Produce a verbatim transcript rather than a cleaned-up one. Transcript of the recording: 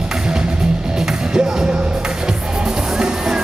Yeah.